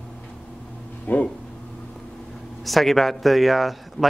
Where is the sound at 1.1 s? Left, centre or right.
Left.